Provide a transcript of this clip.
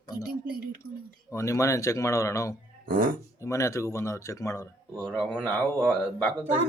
Cutting player ಇಟ್ಕೊಂಡು. ನಿಮ್ಮ ಮನೆ ಚೆಕ್ ಮಾಡೋರ ನಾವು? ಹಾಂ. ನಿಮ್ಮ ಮನೆ ಹತ್ರಕ್ಕೂ ಬಂದವ್ರು ಚೆಕ್ ಮಾಡೋರು. ನಾವು ಬಾಗಿಲು.